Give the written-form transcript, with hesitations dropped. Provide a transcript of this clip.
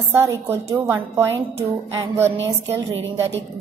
SR equal to 1.2 and vernier scale reading that